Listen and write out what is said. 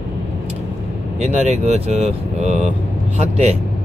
옛날에 한때.